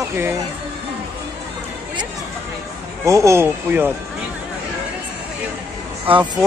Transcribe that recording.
Okay. Oo, puyat. 4.